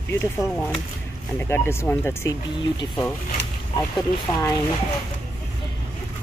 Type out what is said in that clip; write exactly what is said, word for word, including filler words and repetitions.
Beautiful one, and I got this one that say beautiful. I couldn't find.